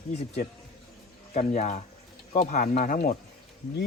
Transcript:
27 กันยา ก็ผ่านมาทั้งหมด